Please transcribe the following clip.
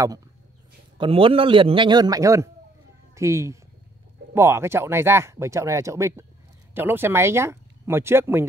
Còn muốn nó liền nhanh hơn, mạnh hơn thì bỏ cái chậu này ra, bởi chậu này là chậu lốp xe máy nhá, mà trước mình.